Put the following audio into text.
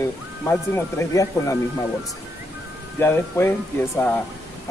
Máximo 3 días con la misma bolsa. Ya después empieza.